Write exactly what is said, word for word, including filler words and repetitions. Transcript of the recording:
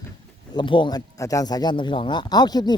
ลำโพงอาอาจารย์สายันนะพี่น้องนะเอาคลิปนี้